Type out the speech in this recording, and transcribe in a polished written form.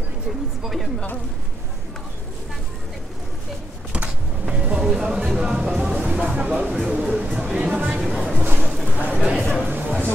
Ik weet niet wat je nou.